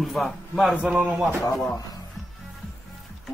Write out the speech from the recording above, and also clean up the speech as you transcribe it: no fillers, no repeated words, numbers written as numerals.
Kurwa, Marzolono łapa.